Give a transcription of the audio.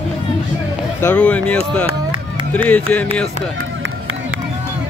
Второе место, третье место.